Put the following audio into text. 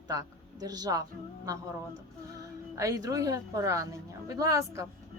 Так, державну нагороду. А і друге поранення. Будь ласка.